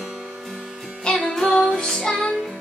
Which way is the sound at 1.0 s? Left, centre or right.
Centre.